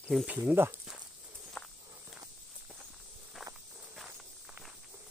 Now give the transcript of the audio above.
挺平的。